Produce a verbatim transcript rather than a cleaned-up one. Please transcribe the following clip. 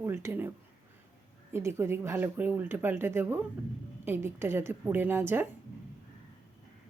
উল্টে নেব। এদিক ওদিক ভালো করে উল্টে পাল্টে দেবো, এই দিকটা যাতে পুড়ে না যায়।